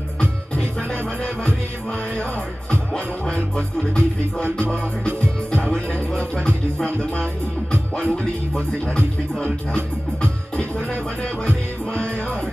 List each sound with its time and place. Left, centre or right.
0.2 s music: centre
2.7 s music: centre
3.7 s speech: centre
5.5 s music: centre
8.2 s speech: centre
10.5 s music: left